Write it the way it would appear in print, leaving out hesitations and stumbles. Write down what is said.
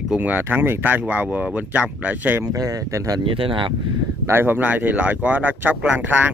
Cùng Thắng miền Tây vào bên trong để xem cái tình hình như thế nào. Đây hôm nay thì lại có đất sóc lang thang.